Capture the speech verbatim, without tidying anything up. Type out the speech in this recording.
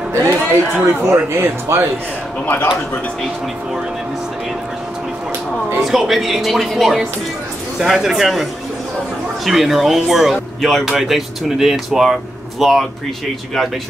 It is eight twenty-four again, twice. Yeah, but my daughter's birthday is eight twenty-four, and then his is the eighth, and hers is the twenty-fourth. Let's go, baby, eight twenty-four. Say hi to the camera. She be in her own world. Yo, everybody, thanks for tuning in to our vlog. Appreciate you guys. Make sure